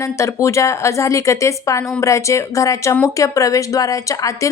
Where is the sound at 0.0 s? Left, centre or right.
Left.